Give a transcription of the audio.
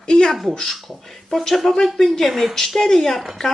I jabłuszko. Potrzebować będziemy 4 jabłka.